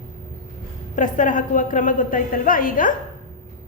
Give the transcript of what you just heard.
ಪ್ರಸ್ತರ ಹಾಕುವ ಕ್ರಮ ಗೊತ್ತಾಯ್ತಲ್ವಾ? ಈಗ.